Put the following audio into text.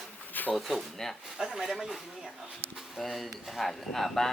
โกสุมเนี่ย แล้วทำไมได้มาอยู่ที่นี่อะครับ ไปหาบ้าน